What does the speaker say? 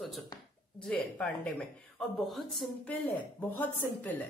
सोचो जेल पांडे में, और बहुत सिंपल है, बहुत सिंपल है।